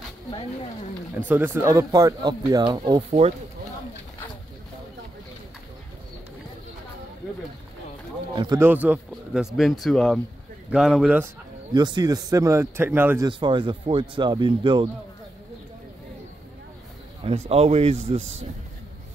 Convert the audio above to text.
And so this is the other part of the old fort. And for those of that's been to Ghana with us, you'll see the similar technology as far as the forts being built. And it's always this.